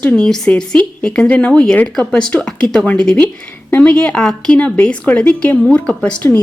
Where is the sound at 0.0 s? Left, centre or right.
Centre.